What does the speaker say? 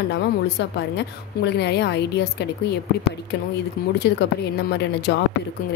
பண்ணாமல் முழுசாக பாருங்கள். உங்களுக்கு நிறைய ஐடியாஸ் கிடைக்கும். எப்படி படிக்கணும், இதுக்கு முடிச்சதுக்கப்புறம் என்ன மாதிரியான ஜாப் இருக்குங்கிற.